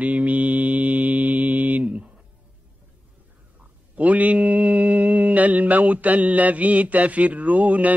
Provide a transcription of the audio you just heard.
قل إن الموت الذي تفرون.